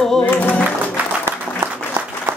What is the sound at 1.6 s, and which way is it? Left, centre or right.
Applause, right.